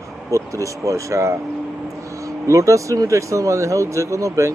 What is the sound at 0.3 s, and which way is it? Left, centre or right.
Speech, right.